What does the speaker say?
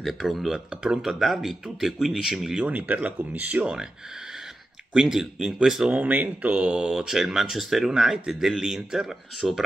È pronto a dargli tutti i 15 milioni per la commissione. Quindi in questo momento c'è il Manchester United dell'Inter sopra.